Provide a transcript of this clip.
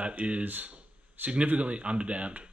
That is significantly underdamped.